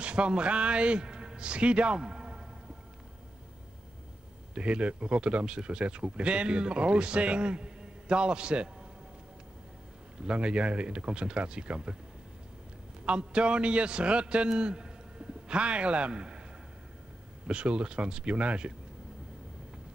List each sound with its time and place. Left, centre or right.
0.0 s a man's voice: right
2.0 s a sound: right
4.6 s speech: right
10.1 s speech: right
13.0 s a man's voice: right
17.5 s speech: right